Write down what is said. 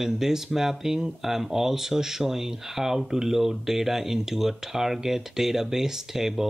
In this mapping, I'm also showing how to load data into a target database table.